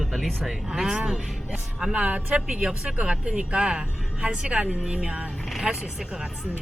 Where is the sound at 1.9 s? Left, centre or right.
Right.